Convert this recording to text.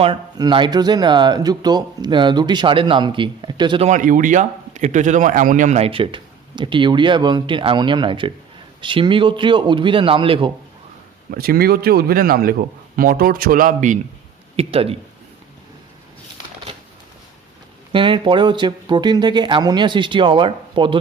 Nitrogen যুক্ত দুটি সারের নাম কি? একটি হচ্ছে তোমার ইউরিয়া, একটি হচ্ছে তোমার অ্যামোনিয়াম নাইট্রেট। একটি ইউরিয়া এবং একটি অ্যামোনিয়াম নাইট্রেট। সিম্বিগোত্রীয় উদ্ভিদের নাম লেখো। সিম্বিগোত্রীয় উদ্ভিদের নাম লেখো। মটর, ছোলা, বিন ইত্যাদি। এরপরে হচ্ছে প্রোটিন থেকে অ্যামোনিয়া সৃষ্টি হওয়ার পদ্ধতি।